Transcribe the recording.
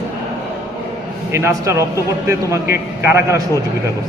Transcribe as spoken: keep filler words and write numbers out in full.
এই নাচটা রপ্ত করতে তোমাকে কারা কারা সহযোগিতা করছে?